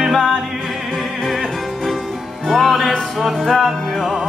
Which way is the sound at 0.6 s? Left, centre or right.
Centre.